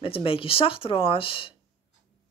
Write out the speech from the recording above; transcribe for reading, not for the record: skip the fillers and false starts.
Met een beetje zacht roze.